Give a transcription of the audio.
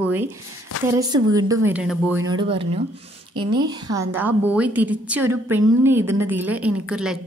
പോയി. തെരസ് വീണ്ടും വരികയാണ്. ബോയിനോട് പറഞ്ഞു, ഇനി എന്താ ആ ബോയ് തിരിച്ചൊരു പെണ്ണിന് എഴുതുന്നതിൽ എനിക്കൊരു ലെറ്റർ.